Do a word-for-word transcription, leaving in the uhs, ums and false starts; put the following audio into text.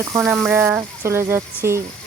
এখন আমরা চলে যাচ্ছি।